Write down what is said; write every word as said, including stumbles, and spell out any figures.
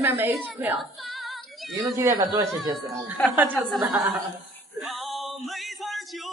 面没有几块啊。你们今天把多少钱是？就是的。